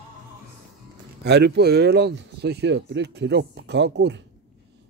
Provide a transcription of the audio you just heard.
Er du på Øland, så kjøper du kroppkakor.